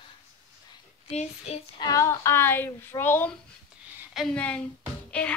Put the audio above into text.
This is how I roll, and then it